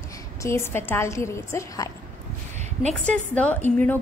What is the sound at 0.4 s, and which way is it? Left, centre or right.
A woman's voice, centre.